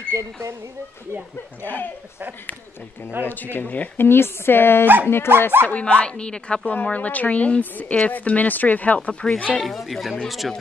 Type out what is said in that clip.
Yeah. You can rear chicken here. And you said, Nicholas, that we might need a couple of more latrines if the Ministry of Health approves it? If the Ministry of